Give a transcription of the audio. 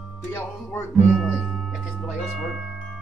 Do your own work, man. Like, I can't nobody else work.